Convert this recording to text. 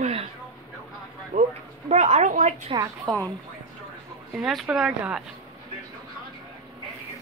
Bro, I don't like TracFone. And that's what I got.